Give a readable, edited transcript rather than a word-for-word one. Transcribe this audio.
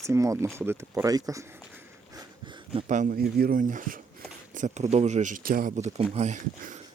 Модно ходити по рейках. Напевно, є вірування, що це продовжує життя або допомагає.